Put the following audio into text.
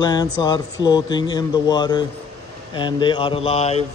Plants are floating in the water and they are alive.